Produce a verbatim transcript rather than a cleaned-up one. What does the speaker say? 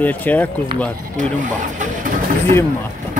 Erkək quzular. Buyurun bax. yüz iyirmi manatdan.